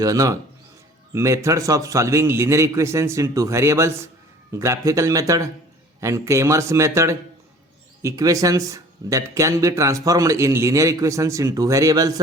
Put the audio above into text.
Methods of solving linear equations in two variables, graphical method and Cramer's method, equations that can be transformed in linear equations in two variables.